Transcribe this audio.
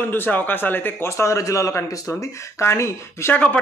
చూసే అవకాశాలు అయితే కోస్తాంధ్ర జిల్లాలో కనిపిస్తుంది. కానీ విశాఖపట్నం